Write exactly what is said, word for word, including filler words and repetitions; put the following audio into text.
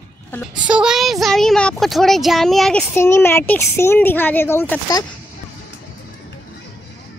So guys अभी मैं आपको थोड़े जामिया के सिनेमैटिक सीन दिखा देता हूँ तब तक।